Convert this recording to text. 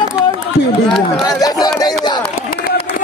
Pendeknya.